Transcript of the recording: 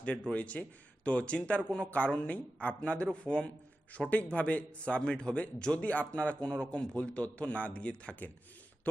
Date রয়েছে। তো চিন্তার কোনো কারণ নেই, আপনাদেরও ফর্ম সঠিকভাবে সাবমিট হবে যদি আপনারা কোনো রকম ভুল তথ্য না দিয়ে থাকেন। তো।